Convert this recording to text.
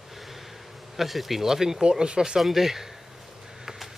This has been living quarters for somebody.